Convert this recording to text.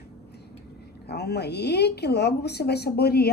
Calma aí, que logo você vai saborear.